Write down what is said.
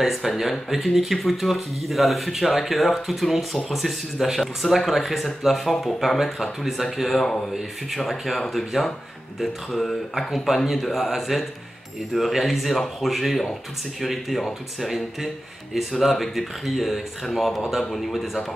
Espagnol, avec une équipe autour qui guidera le futur acquéreur tout au long de son processus d'achat. C'est pour cela qu'on a créé cette plateforme, pour permettre à tous les acquéreurs et futurs acquéreurs de biens d'être accompagnés de A à Z et de réaliser leur projet en toute sécurité, en toute sérénité, et cela avec des prix extrêmement abordables au niveau des appartements.